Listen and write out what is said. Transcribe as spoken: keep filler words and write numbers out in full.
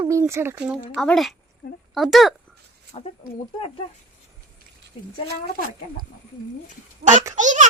Beans കിടക്കുന്നു അവിടെ. അത്. അത് മൂത്ത് വരട്ടെ. പിഞ്ചെല്ലാം കൂടെ പറിക്കണ്ട നമുക്ക് ഇനി.